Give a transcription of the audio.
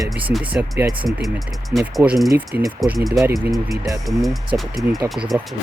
85 см. Не в кожен ліфт і не в кожні двері він увійде, тому це потрібно також враховувати.